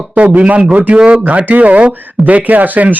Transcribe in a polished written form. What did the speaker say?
বিমান ঘাঁটিও দেখে আসেন।